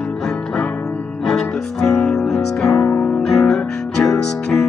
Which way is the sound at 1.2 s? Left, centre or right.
Centre.